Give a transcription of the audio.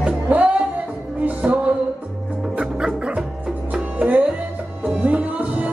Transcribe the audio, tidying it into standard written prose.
Eres mi sol, eres mi noche.